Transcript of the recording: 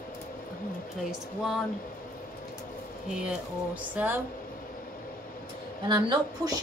I'm going to place one here also. And I'm not pushing.